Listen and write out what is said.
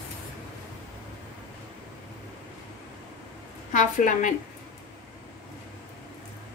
Half lemon.